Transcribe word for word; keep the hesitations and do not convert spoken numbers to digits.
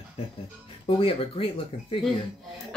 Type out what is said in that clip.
But we have a great looking figure.